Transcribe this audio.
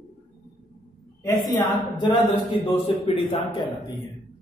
ऐसी आंख जरा दृष्टि दोष से पीड़ित आंख कहलाती है।